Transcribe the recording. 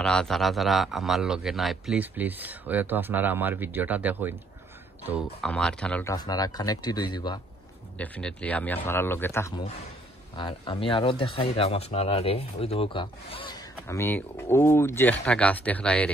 যারা যারা আমার লগে নাই, প্লিজ প্লিজ, হয়তো আপনারা আমার ভিডিওটা দেখইন, তো আমার চ্যানেলটা আপনারা কানেক্টেড অই যিবা। ডেফিনেটলি আমি আপনারার লগে থাকমু। আর আমি আরো দেখাইরাম আপনারারে, ওই দেখউক্কা, আমি ও যে একটা গাছ দেখরা এরে,